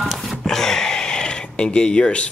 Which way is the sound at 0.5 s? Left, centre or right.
Centre.